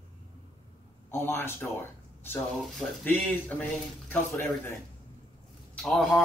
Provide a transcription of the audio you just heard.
Online store. So, but these, I mean, comes with everything. All